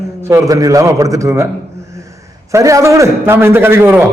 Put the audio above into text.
சோறு தண்ணி இல்லாமல் படுத்துட்டு இருந்தேன். சரி, அதை விடு, நாம இந்த கதைக்கு வருவோம்.